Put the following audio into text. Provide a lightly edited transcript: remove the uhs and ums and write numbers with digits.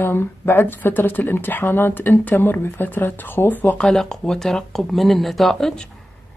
بعد فترة الامتحانات أنت تمر بفترة خوف وقلق وترقب من النتائج.